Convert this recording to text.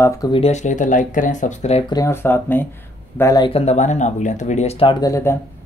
आपको वीडियो अच्छी लगी तो लाइक करें, सब्सक्राइब करें और साथ में बेल आइकन दबाना ना भूलें। तो वीडियो स्टार्ट कर लेते हैं।